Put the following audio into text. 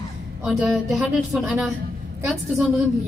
Und der handelt von einer ganz besonderen Liebe.